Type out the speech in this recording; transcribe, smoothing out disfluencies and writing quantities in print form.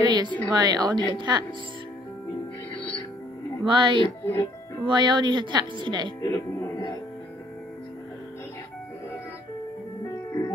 Curious why all the attacks? Why all these attacks today?